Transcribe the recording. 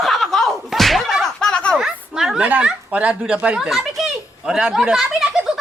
বাবা গো, বাবা, বাবা গো। ম্যাডাম, ওরা আর দুইটা পারি দেন। দাবি কি? ওরা আর দুইটা। দাবি নাকি? জুতা।